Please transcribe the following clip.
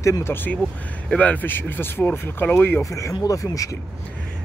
يتم ترسيبه، يبقى الفسفور في القلويه وفي الحموضة في مشكلة.